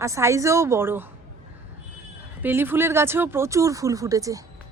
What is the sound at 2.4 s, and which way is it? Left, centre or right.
A woman's voice, centre.